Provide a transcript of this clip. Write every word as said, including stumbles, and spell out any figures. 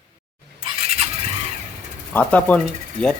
आता आपण या.